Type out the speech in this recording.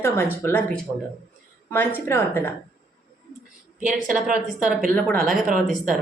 మంచి పిల్లలు అనిపించుకుంటారు. మంచి ప్రవర్తన. పేరెంట్స్ ఎలా ప్రవర్తిస్తారో పిల్లలు కూడా అలాగే ప్రవర్తిస్తారు.